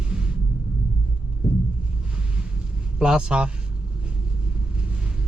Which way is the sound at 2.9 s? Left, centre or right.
Centre.